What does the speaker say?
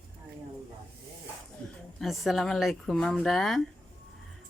আসসালামু আলাইকুম। আমরা।